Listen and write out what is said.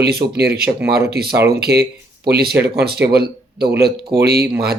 Police उपनिरीक्षक Maruti Salunkhe, police head constable Daulat Koli,